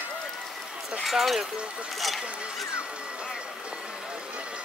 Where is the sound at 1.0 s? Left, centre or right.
Centre.